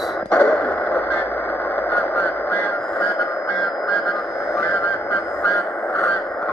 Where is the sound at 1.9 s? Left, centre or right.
Left.